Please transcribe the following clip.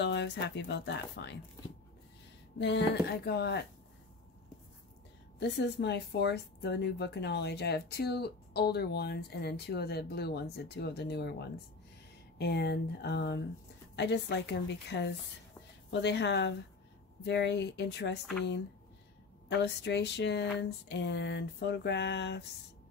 I was happy about that find. Then I got, this is my fourth, the New Book of Knowledge. I have two older ones and then two of the blue ones and two of the newer ones. And I just like them because, well, they have very interesting illustrations and photographs.